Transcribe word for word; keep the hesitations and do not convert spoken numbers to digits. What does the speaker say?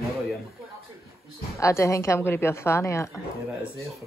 I don't think I'm going to be a fan of it. Yeah, that is there for.